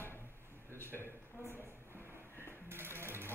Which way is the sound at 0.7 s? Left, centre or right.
Left.